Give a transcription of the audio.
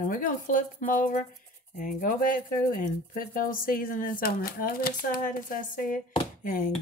And we're going to flip them over and go back through and put those seasonings on the other side, as I said, and